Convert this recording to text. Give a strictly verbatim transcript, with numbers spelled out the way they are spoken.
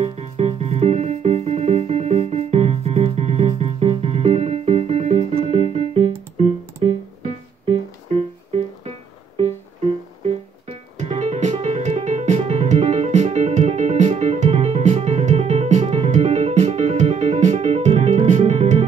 (no speech)